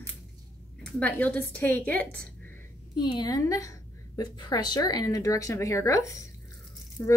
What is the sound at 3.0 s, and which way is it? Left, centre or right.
Speech, centre.